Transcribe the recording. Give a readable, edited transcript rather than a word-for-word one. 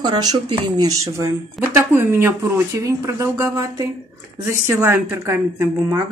Хорошо перемешиваем. Вот такой у меня противень продолговатый. Застилаем пергаментной бумагой.